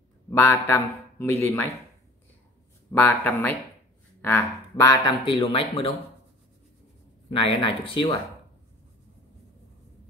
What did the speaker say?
300 mm, 300 m, 300 km mới đúng. Này cái này chút xíu à.